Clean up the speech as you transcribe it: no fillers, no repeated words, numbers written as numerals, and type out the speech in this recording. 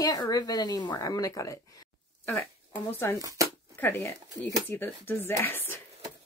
Can't rip it anymore. I'm gonna cut it. Okay, almost done cutting it. You can see the disaster.